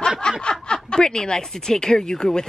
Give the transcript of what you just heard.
Brittany likes to take her euchre with